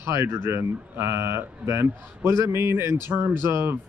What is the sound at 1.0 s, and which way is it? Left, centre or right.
A man's voice, right.